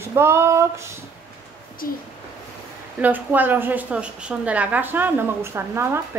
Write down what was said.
Xbox. Sí. Los cuadros estos son de la casa, no me gustan nada, pero...